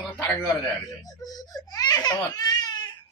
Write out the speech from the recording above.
Tarik dore de. Etto.